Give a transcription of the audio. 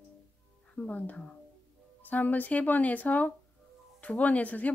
한 번 더. 그래서 한번 세 번에서 두 번에서 세.